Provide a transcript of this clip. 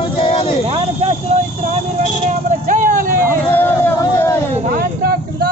మేనిఫెస్టోలో ఇచ్చిన హామీలు వెంటనే అమలు చేయాలి. కాంట్రాక్ట్.